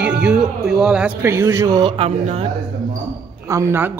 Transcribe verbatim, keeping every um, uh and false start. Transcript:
You, you all, as per usual, I'm not, I'm not.